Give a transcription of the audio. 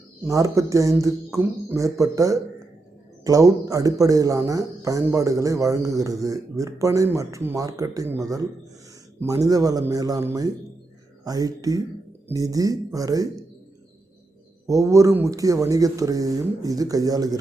45க்கும் மேற்பட்ட கிளவுட் அடிப்படையிலான பயன்பாடுகளை வழங்குகிறது. விற்பனை மற்றும் மார்க்கெட்டிங் முதல் மனிதவள மேலாண்மை, ஐடி, நிதி வரை ஒவ்வொரு முக்கிய வணிகத் துறையையும் இது கையாளுகிறது.